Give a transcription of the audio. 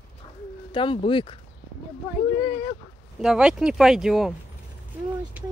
Там бык. Я боюсь. Давайте не пойдем.